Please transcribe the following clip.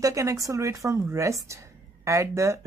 Cheetah can accelerate from rest at the